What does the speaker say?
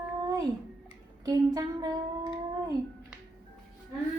ย เก่งจังเลย